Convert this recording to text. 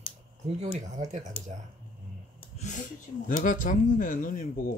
불기운이 강할 때다, 그자. 해주지 뭐. 내가 작년에 누님 보고.